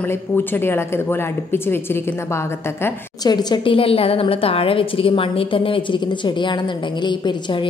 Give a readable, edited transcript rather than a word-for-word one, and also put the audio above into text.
നമ്മൾ ഈ പൂച്ചെടികളൊക്കെ ഇതുപോലെ അടുപ്പിച്ച് വെച്ചിരിക്കുന്ന ഭാഗത്തൊക്കെ ചെടിച്ചട്ടിയിലല്ലാതെ നമ്മൾ താഴെ വെച്ചിരിക്കുന്ന മണ്ണിൽ തന്നെ വെച്ചിരിക്കുന്ന ചെടിയാണെന്നുണ്ടെങ്കിൽ ഈ പെരിച്ചാഴി.